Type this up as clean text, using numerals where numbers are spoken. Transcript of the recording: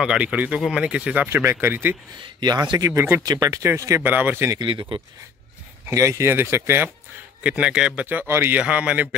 गाड़ी खड़ी, तो मैंने किस हिसाब से बैक करी थी यहाँ से कि बिल्कुल चिपट से उसके बराबर से निकली। देखो गाइस, यहाँ देख सकते हैं आप कितना गैप बचा। और यहाँ मैंने।